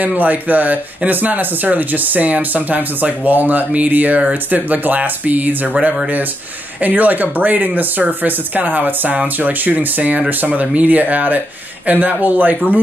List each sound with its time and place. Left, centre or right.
0.0 s speech: right